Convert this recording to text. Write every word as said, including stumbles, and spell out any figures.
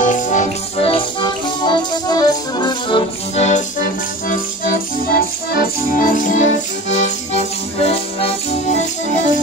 (no speech)